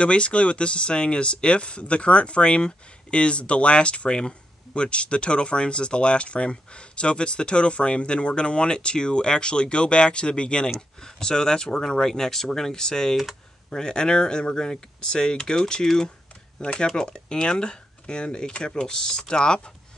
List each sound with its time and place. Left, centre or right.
0.0 s speech: left
11.0 s speech: left
12.8 s speech: left
13.1 s speech: centre
13.7 s speech: left
16.5 s speech: left